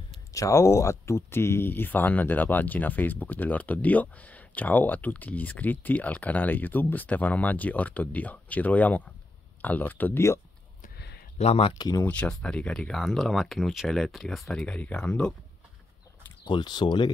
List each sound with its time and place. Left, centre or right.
0.3 s speech: left
12.1 s speech: centre
13.0 s speech: centre
14.5 s speech: centre
16.4 s speech: left